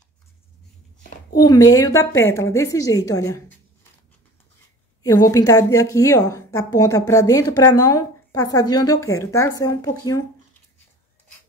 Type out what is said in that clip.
O meio da pétala, desse jeito, olha. Eu vou pintar aqui, ó, da ponta pra dentro, pra não passar de onde eu quero, tá? Isso é um pouquinho.